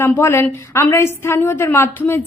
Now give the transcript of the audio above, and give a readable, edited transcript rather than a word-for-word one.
বলেন, আমরা স্থানীয়দের মাধ্যমে।